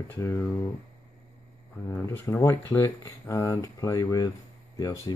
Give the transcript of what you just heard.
I'm just going to right click and play with VLC